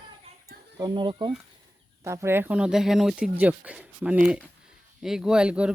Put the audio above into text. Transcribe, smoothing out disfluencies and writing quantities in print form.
অন্যরকম। তারপরে এখনও দেখেন ঐতিহ্য, মানে এই গোয়ালঘর।